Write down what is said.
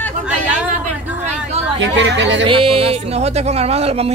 Porque allá hay más verdura y todo. ¿Quién quiere que le dé una Y nosotros con Armando lo vamos.